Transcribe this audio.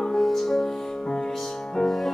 Ich